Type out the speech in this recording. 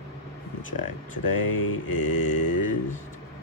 Let me check. Today is